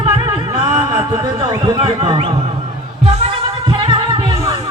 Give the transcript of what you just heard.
পারোনি? না না, তোদের যা অভিনয় বাবা। তোমাদের মতো ছেলেরা হলো বেঈমান।